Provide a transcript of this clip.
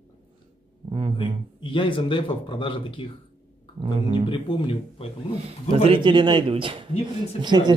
Я из МДФ в продаже таких не припомню, поэтому, ну, зрители найдут. Не принципиально.